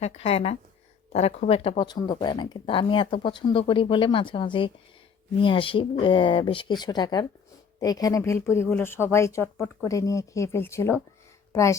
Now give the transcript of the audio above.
খায় না, তারা খুব একটা পছন্দ করে না, কিন্তু আমি এত পছন্দ করি বলে মাঝে মাঝে নিয়ে আসি বেশ কিছু টাকার। তো এখানে ভেলপুরিগুলো সবাই চটপট করে নিয়ে খেয়ে ফেলছিল, প্রায়।